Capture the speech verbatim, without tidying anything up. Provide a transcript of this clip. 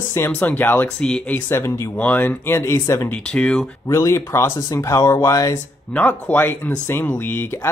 Samsung Galaxy A seventy-one and A seventy-two, really processing power wise, not quite in the same league.